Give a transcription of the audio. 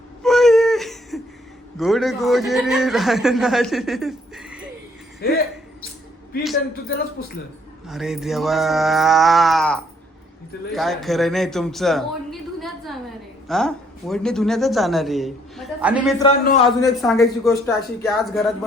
गोड गोजरी. हे पीठ आणि तू त्यालाच पुसलं. अरे देवा. इथे लय काय खरं नाही तुमचं. ओढणी धुण्यात जाणार आहे. हा, ओढणी धुण्यातच जाणार आहे. आणि मित्रांनो, अजून एक सांगायची गोष्ट अशी की आज घरात.